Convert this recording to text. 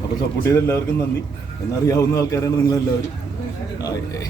അപ്പോൾ സപ്പോർട്ട് ചെയ്ത എല്ലാവർക്കും നന്ദി. എന്നറിയാവുന്ന ആൾക്കാരാണ് നിങ്ങളെല്ലാവരും.